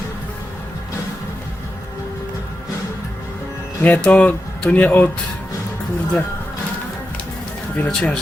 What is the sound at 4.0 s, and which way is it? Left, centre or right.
Speech, left.